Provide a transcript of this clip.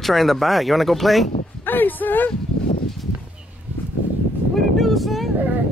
Try in the back. You want to go play? Hey, son. What it do, son?